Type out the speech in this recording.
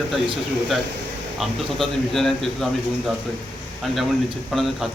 आता यशस्वी होत आहेत. आमचं स्वतःचं विजन आहे, ते सुद्धा आम्ही घेऊन जातो आहे आणि त्यामुळे निश्चितपणाने खात्री.